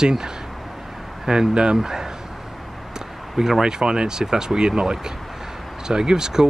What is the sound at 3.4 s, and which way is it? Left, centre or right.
Speech, centre.